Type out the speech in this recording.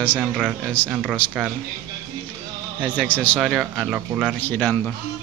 Es enroscar este accesorio al ocular girando.